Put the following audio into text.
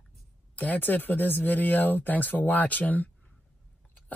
That's it for this video. Thanks for watching.